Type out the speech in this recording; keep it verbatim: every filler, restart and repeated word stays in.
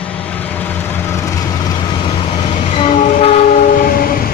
(no speech)